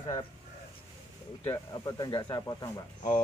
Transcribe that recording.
Saya udah apa enggak saya potong, Pak. Oh.